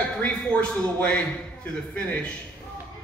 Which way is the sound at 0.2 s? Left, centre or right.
Centre.